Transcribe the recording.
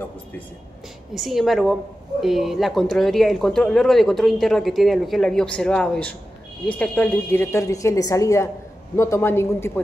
Justicia. Y sin embargo, la Contraloría, el órgano de control interno que tiene el UGEL había observado eso. Y este actual director de UGEL de salida no tomó ningún tipo